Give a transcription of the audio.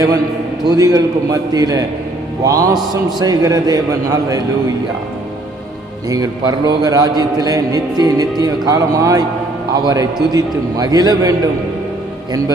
தேவன் துதிகளுக்கு மத்தியில் வாசம் செய்கிற தேவன். ஹல்லேலூயா. நீங்கள் பரலோக ராஜ்யத்திலே நித்திய நித்திய காலமாய் அவரை துதித்து மகிழ வேண்டும் என்பது.